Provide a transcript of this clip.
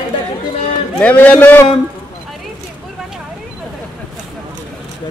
Ma'am yellow.